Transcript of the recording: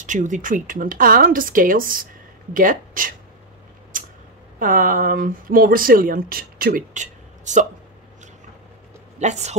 to the treatment and the scales get more resilient to it. So let's hope.